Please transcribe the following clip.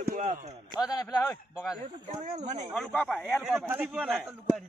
অ জানে এইফালে হৈ বগা। লুকাব পাৰে, এয়া লুকাব পাৰে। বুজি পোৱা নাই।